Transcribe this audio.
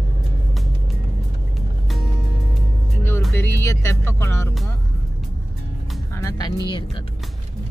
இங்கே ஒரு பெரிய தெப்ப குளம் இருக்கும், ஆனால் தண்ணியே இருக்காது.